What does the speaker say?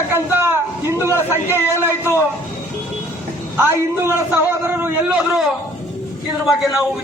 ಹಿಂದೂಗಳ ಸಂಖ್ಯೆ ಏನಾಯ್ತು? ಆ ಹಿಂದೂಗಳ ಸಹೋದರರು ಎಲ್ಲೋದ್ರು? ಇದ್ರ ಬಗ್ಗೆ ನಾವು.